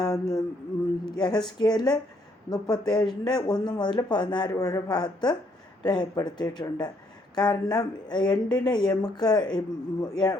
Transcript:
യെഹെസ്കേൽ 37-ന്റെ 1 മുതൽ 14 വരെ ഭാഗത്ത് രേഖപ്പെടുത്തിയിട്ടുണ്ട്. കാരണം എണ്ടിന് എമുക്ക്.